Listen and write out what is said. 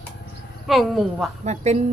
แกงหมูอ่ะ มันเป็น